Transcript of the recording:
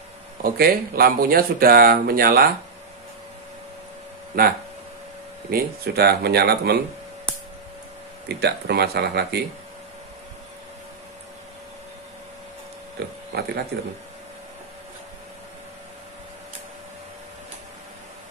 Oke, lampunya sudah menyala. Nah, ini sudah menyala teman. Tidak bermasalah lagi. Tuh, mati lagi teman.